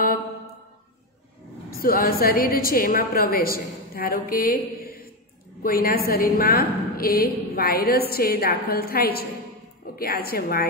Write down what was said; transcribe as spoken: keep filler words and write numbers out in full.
શરીર છે એમાં પ્રવેશે. ધારો કે કોઈના શરીરમાં એ વાયરસ છે એ દાખલ થાય છે. ઓકે, આ છે.